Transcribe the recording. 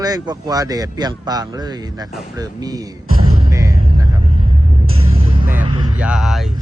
แลงกว่าๆ แดดเปรี้ยงปร้างเลยนะครับ เริ่มมีคุณแม่นะครับ คุณแม่คุณยาย